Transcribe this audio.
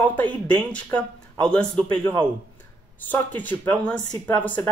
Falta idêntica ao lance do Pedro Raul. Só que, tipo, é um lance pra você dar.